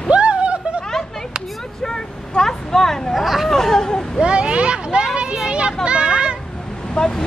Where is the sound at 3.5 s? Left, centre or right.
Centre.